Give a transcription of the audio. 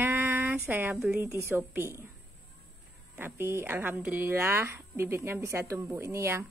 Saya beli di Shopee. Tapi alhamdulillah bibitnya bisa tumbuh. Ini yang